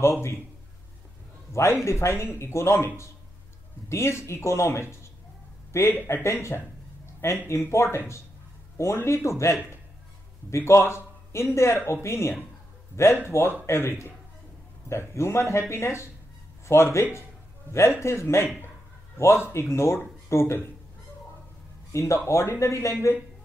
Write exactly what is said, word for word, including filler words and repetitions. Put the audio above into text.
Above view. While defining economics, these economists paid attention and importance only to wealth because in their opinion wealth was everything. The human happiness for which wealth is meant was ignored totally. In the ordinary language,